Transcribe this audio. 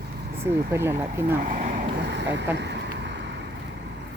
ซื้อเพิ่นแล้วล่ะพี่น้อง ไปก่อน